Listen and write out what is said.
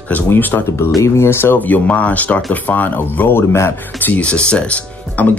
Because when you start to believe in yourself, your mind start to find a roadmap to your success. I'm gonna